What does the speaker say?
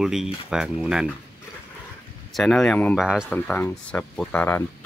Kuli Bangunan. Channel yang membahas tentang seputaran